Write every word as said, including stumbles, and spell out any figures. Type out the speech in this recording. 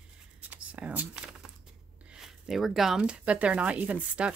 So they were gummed, but they're not even stuck.